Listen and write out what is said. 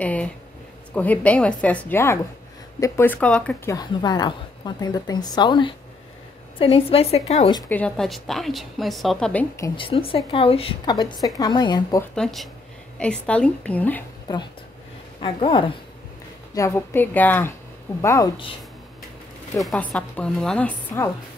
Escorrer bem o excesso de água. Depois coloca aqui, ó, no varal. Enquanto ainda tem sol, né? Não sei nem se vai secar hoje, porque já tá de tarde, mas o sol tá bem quente. Se não secar hoje, acaba de secar amanhã. O importante é estar limpinho, né? Pronto. Agora, já vou pegar o balde pra eu passar pano lá na sala.